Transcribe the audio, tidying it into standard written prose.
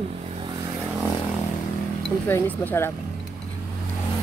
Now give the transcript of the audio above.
In fairness, masarap.